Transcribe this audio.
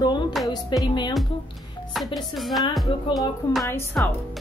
Pronta, eu experimento. Se precisar, eu coloco mais sal.